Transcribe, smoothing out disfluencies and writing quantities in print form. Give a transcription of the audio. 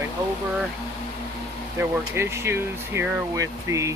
Over. There were issues here with the